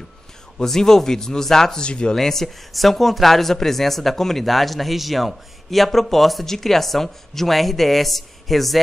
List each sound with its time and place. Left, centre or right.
0.6 s a man's voice: centre
1.9 s speech: left
2.1 s speech: centre